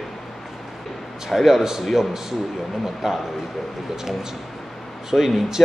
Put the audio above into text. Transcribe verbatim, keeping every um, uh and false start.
材料的使用是有那么大的一个一个冲击，所以你。